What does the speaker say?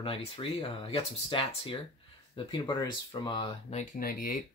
93. I got some stats here. The peanut butter is from 1998.